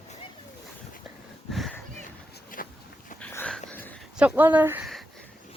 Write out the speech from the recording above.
Soqqana.